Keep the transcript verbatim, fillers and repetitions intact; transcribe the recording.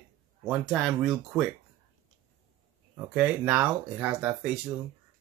One time real quick. Okay, now it has that facial.